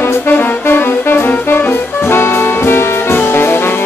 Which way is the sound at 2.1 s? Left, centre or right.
Left.